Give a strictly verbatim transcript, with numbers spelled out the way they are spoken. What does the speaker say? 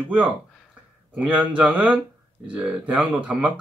고요. 공연장은 이제 대학로 단막.